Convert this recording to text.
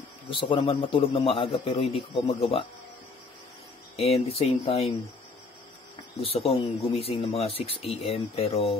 Gusto ko naman matulog na maaga pero hindi ko pa magawa. And the same time, gusto kong gumising ng mga 6 a.m. pero